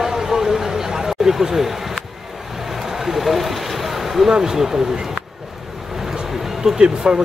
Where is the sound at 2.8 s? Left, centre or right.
Centre.